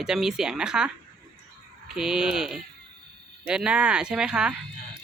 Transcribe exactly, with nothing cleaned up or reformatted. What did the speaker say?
จะมีเสียงนะคะ โอเค เดินหน้าใช่ไหมคะ